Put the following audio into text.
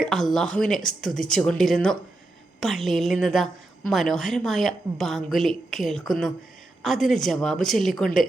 അള്ളാഹുവിനെ സ്തുതിച്ചുകൊണ്ടിരുന്നു. പള്ളിയിൽ നിന്നതാ മനോഹരമായ ബാങ്കുലി കേൾക്കുന്നു. അതിന് ജവാബ് ചൊല്ലിക്കൊണ്ട്.